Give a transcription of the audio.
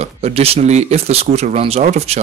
Additionally, if the scooter runs out of charge,